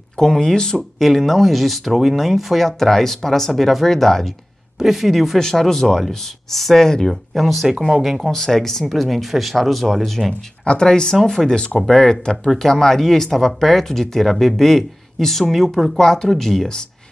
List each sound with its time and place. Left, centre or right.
0.2 s speech: centre
0.9 s speech: centre
4.7 s speech: centre
5.4 s speech: centre
7.3 s speech: centre
8.3 s speech: centre
10.6 s speech: left